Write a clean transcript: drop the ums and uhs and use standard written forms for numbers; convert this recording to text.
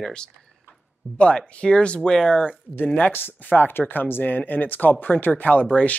But here's where the next factor comes in, and it's called printer calibration.